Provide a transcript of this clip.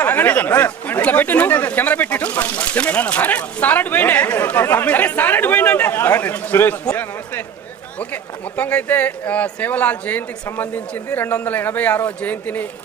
ఇట్లా పెట్టు, నువ్వు కెమెరా పెట్టు. అరే సారటు పోయిండే, అరే సారటు పోయిండంటే. ఓకే, మొత్తంగా అయితే సేవాలాల్ జయంతికి సంబంధించింది 286వ జయంతిని.